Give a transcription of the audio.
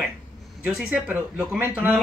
Yo sí sé, pero lo comento nada.